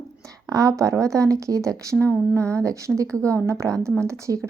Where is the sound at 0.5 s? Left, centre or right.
Right.